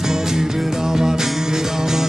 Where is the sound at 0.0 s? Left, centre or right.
Centre.